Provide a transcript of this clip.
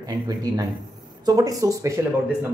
So what is so special about this number?